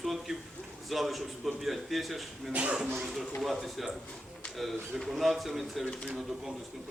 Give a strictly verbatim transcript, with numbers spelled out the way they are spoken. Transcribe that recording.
Відсотків, залишок сто п'ять тисяч. Ми не можемо розрахуватися е, з виконавцями. Це відповідно до комплексного.